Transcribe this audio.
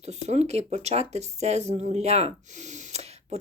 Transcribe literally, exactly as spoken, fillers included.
Стосунки і почати все з нуля.